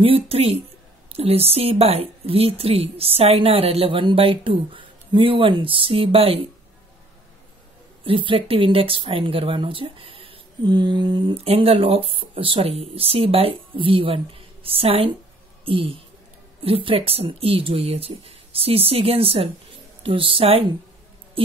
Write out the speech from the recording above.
Mu three એટલે C by V three sine R એટલે 1 by 2 mu one C by refractive index find કરવાનો છે, angle of, sorry, C by V one sine e, refraction e જોઈએ છે. C C cancel, તો sign.